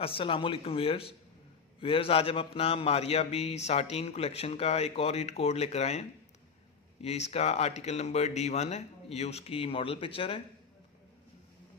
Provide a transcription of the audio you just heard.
अस्सलाम वालेकुम व्यूअर्स, आज हम अपना मारिया B satin collection का एक और हिट कोड लेकर आए हैं। ये इसका article number D1 है, ये उसकी मॉडल पिक्चर है।